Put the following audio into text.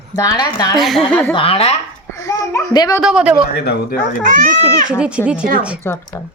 দাঁড়া দাঁড়া দাঁড়া দাঁড়া। দেবো দেবো দেবো। আগে দাও, ওদের আগে দাও। দিচ্ছি দিচ্ছি দিচ্ছি দিচ্ছি দিচ্ছি। চটকা।